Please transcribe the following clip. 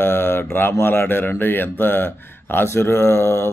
డ్రామాలు ఆడారండి, ఎంత ఆశీర్వాదం.